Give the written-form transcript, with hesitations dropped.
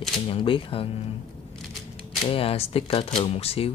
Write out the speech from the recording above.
Dễ nhận biết hơn cái sticker thường một xíu.